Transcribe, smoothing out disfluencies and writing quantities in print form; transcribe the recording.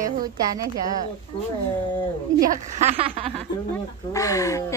Hu cha này sợ. Nhật.